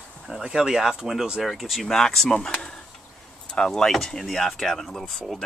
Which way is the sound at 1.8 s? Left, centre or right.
Centre.